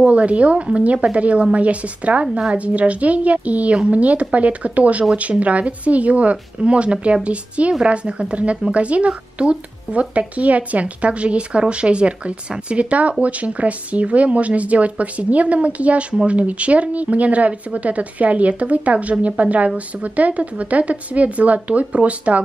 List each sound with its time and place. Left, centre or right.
0.0 s a woman's voice: right